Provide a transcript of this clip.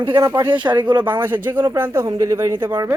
ঠিকানা পাঠিয়ে শাড়িগুলো বাংলাদেশের যে কোনো প্রান্তে হোম ডেলিভারি নিতে পারবে।